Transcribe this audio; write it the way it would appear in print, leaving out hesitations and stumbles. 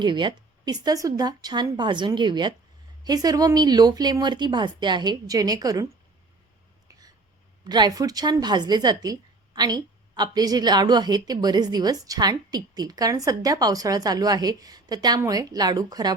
घेऊयात. पिस्तासुद्धा छान भाजून घेऊयात. हे सर्व मी लो फ्लेमवरती भाजते आहे, जेणेकरून ड्रायफ्रूट छान भाजले जातील आणि आपले जे लाडू आहेत ते बरेच दिवस छान टिकतील. कारण सध्या पावसाळा चालू आहे, तर त्यामुळे लाडू खराब.